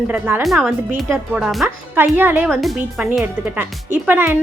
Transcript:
நான் வந்து பீட்டர் போடாமல் கையாலே வந்து பீட் பண்ணி எடுத்துக்கிட்டேன். இப்போ நான் என்ன